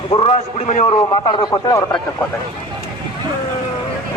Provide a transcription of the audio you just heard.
ಗುರುರಾಜ್ ಗುಡಿಮನಿಯವರು ಮಾತಾಡಬೇಕು ಅಂತೇಳಿ ಅವ್ರ ಹತ್ರ ಕೇಳ್ಕೊತಾರೆ.